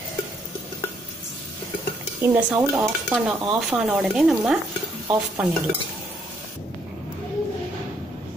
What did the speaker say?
இந்த sound of ஆன உடனே நம்ம ஆஃப் பண்ணிடலாம்.